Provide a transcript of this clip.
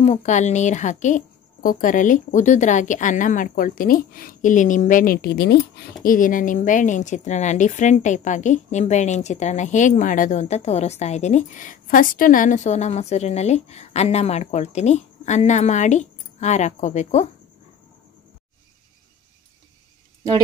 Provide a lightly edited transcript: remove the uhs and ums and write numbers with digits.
3/4 ನೀರು ಹಾಕಿ ಕುಕ್ಕರಲ್ಲಿ ಉದುದ್ರಾಗಿ ಅನ್ನ ಮಾಡ್ಕೊಳ್ತೀನಿ. ಇಲ್ಲಿ ನಿಂಬೆಹಣ್ಣು ಇಟ್ಟಿದ್ದೀನಿ. ಈ ದಿನ ನಿಂಬೆಹಣ್ಣಿನ ಚಿತ್ರಾನ್ನ ಡಿಫ್ರೆಂಟ್ ಟೈಪಾಗಿ ನಿಂಬೆಹಣ್ಣಿನ ಚಿತ್ರಾನ್ನ ಹೇಗೆ ಮಾಡೋದು ಅಂತ ತೋರಿಸ್ತಾ ಇದ್ದೀನಿ. ಫಸ್ಟು ನಾನು ಸೋನಾ ಮಸೂರಿನಲ್ಲಿ ಅನ್ನ ಮಾಡ್ಕೊಳ್ತೀನಿ. ಅನ್ನ ಮಾಡಿ ಆರಾಕೋಬೇಕು. ನೋಡಿ.